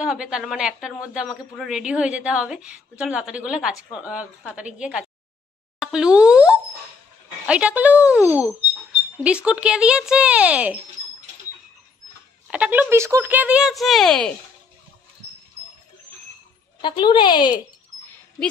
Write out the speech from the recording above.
হবে, তার মানে একটার মধ্যে আমাকে পুরো রেডি হয়ে যেতে হবে। তো চলো তাড়াতাড়ি করে কাজ, তাড়াতাড়ি গিয়ে কাজ। টাকলু, ওই টাকলু, বিস্কুট কে দিয়েছে? টাকলু বিস্কুট কে দিয়েছে? টাকলু রে।